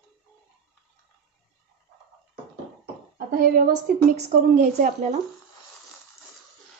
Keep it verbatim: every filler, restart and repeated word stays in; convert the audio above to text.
आता हे व्यवस्थित मिक्स करून घ्यायचं आहे आपल्याला.